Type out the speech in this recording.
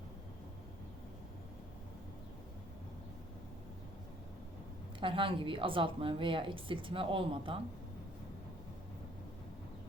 Herhangi bir azaltma veya eksiltme olmadan.